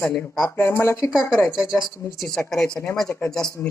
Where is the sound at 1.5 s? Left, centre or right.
Centre.